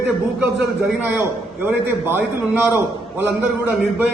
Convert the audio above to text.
భూ కబ్జాలు జరిగినాయో, ఎవరైతే బాధితులు ఉన్నారో వాళ్ళందరూ కూడా నిర్భయ.